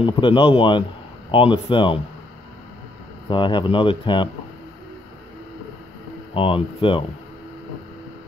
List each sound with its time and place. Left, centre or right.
0.0 s speech: left
3.3 s speech: left
6.3 s speech: left